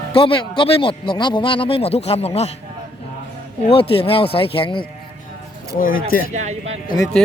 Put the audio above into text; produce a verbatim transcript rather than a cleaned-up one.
ก็ไม่ก็ไม่หมดหรอกนะผมว่านะไม่หมดทุกคำหรอกเนาะ โอ้เจ๊แมวใสแข็ง โอ้ยนี่เจ๊ อันนี้เจ๊